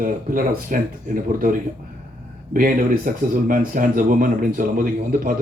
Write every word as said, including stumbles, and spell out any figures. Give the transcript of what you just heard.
Pillar of strength என்னை பொறுத்த வரைக்கும். "Behind every successful man stands a woman" அப்படின்னு சொல்லும்போது இங்கே வந்து பார்த்து.